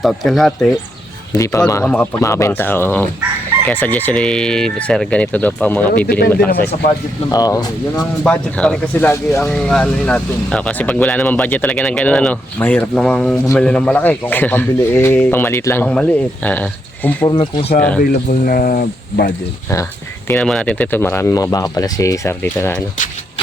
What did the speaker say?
Taot kalahati. Hindi pa Bago ka makapaglabas. Makabenta. Oo. Kaya suggestion ni Sir, ganito daw pang mga bibili Pero depende naman malaki. sa budget ng bibili. Yun ang budget pa rin kasi lagi ang ano natin. Oo, kasi pag wala naman budget talaga ng ganun ano, Mahirap namang bumili ng malaki kung ang pambili eh pang maliit lang. pang maliit. Conforme po sa available na budget. Tingnan mo natin ito, maraming mga baka pala si Sir dito na ano.